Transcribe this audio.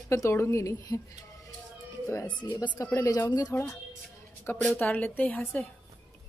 मैं तोड़ूंगी नहीं। तो ऐसी है, बस कपड़े ले जाऊंगी, थोड़ा कपड़े उतार लेते हैं यहाँ से।